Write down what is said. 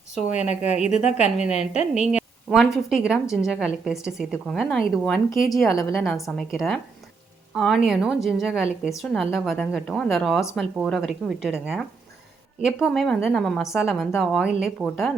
So எனக்கு இதுதான் convenient. நீங்கள் 150 gram ginger garlic paste சேர்த்துக்கோங்க. நான் இது 1 kg அளவில் நான் சமைக்கிறேன். ஆனியனும் ஜிஞ்சர் கார்லிக் பேஸ்ட்டும் நல்லா வதங்கட்டும். அந்த ரா ஸ்மெல் போகிற வரைக்கும் விட்டுடுங்க. எப்போவுமே வந்து நம்ம மசாலா வந்து ஆயிலே போட்டால்.